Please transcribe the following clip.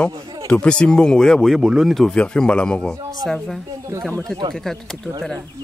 Topesi mbongo oya boye, boloni, tovérifie mbala moko. Ça va, likambo te, tokeka toki totala.